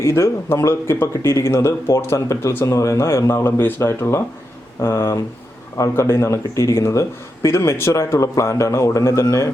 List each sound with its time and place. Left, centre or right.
0.0 s a man's voice: left